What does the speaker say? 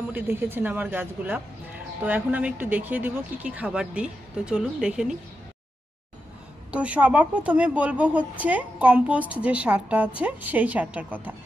মোটামুটি দেখেছেন আমার গাছগুলা। তো এখন আমি একটু দেখিয়ে দিব কি কি খাবার দিই, তো চলুন দেখে নিই। তো সবার প্রথমে বলবো হচ্ছে কম্পোস্ট যে সারটা আছে সেই সারটার কথা।